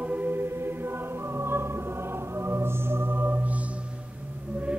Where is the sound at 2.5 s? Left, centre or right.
Right.